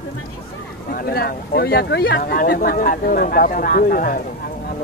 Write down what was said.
Goyak-goyak. Mangkane.